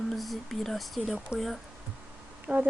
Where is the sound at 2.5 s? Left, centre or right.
Right.